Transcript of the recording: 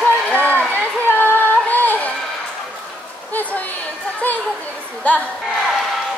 안녕하세요. 네, 저희 단체 인사드리겠습니다.